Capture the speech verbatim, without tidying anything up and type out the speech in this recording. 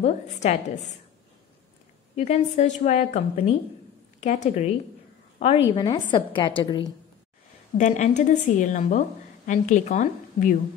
Status. You can search via company, category, or even as subcategory. Then enter the serial number and click on View.